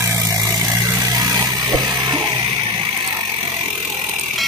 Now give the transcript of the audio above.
(no speech)